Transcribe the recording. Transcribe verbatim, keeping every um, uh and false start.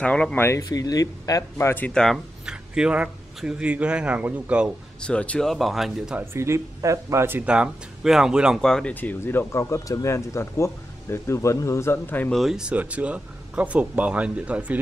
Tháo lắp máy Philips S ba chín tám. Khi khi, khi quý khách hàng có nhu cầu sửa chữa bảo hành điện thoại Philips S ba chín tám, quý hàng vui lòng qua các địa chỉ của di động cao cấp chấm vn trên toàn quốc để tư vấn hướng dẫn thay mới, sửa chữa, khắc phục, bảo hành điện thoại Philips.